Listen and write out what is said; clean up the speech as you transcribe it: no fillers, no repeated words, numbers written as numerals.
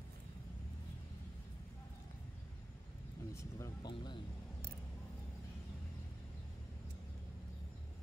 នេះស៊ីកវលកំប៉ុងឡើង។